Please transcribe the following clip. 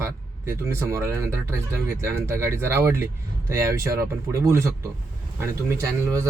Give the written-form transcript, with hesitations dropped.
ते तुम्ही समोर आल्यानंतर टेस्ट ड्राईव्ह घेतल्यानंतर गाडी जर आवडली तर या विषयावर आपण पुढे बोलू शकतो. आणि तुम्ही चॅनलवर जर